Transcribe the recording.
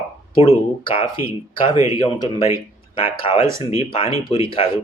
అప్పుడు కాఫీ ఇంకా వేడిగా ఉంటుంది. మరి నాకు కావాల్సింది పానీపూరి కాదు.